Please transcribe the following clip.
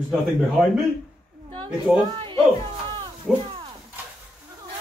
There's nothing behind me. It's all, oh, whoop.